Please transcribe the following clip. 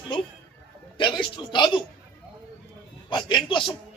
టెర్రరిస్టులు కాదు. వాళ్ళు దేనికోసం?